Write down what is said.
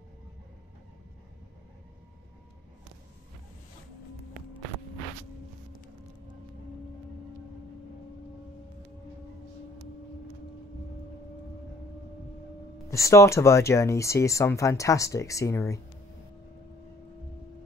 The start of our journey sees some fantastic scenery.